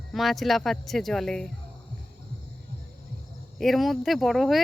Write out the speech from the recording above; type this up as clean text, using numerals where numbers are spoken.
মাছ লাফাচ্ছে জলে। এর মধ্যে বড় হয়ে।